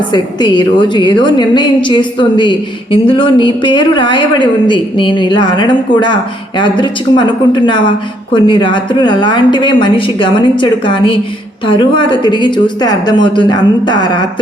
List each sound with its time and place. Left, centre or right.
0.1 s a woman's voice: centre